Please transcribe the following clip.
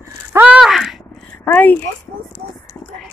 Ah! Ay!